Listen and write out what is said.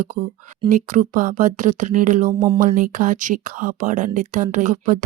నీ కృప భద్రత నీడలో మమ్మల్ని కాచి కాపాడండి తండ్రి. గొప్ప.